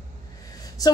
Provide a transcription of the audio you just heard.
So